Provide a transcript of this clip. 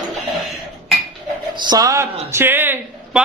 7 6।